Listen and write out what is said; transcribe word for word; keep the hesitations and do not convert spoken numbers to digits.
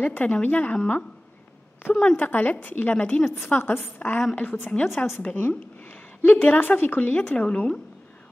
الثانوية العامة، ثم انتقلت إلى مدينة صفاقس عام ألف وتسعمائة وتسعة وسبعين للدراسة في كلية العلوم.